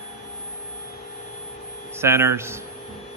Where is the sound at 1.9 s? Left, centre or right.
Centre.